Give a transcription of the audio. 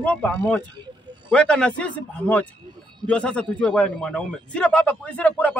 Pamoja, weka na sisi pamoja, ndio sasa tujue wewe ni mwanaume. Zile baba, zile kura.